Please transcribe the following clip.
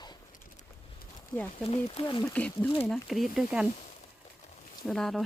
อยากจะมีเพื่อนมาเก็บด้วยนะกรีดด้วยกัน เวลาเรา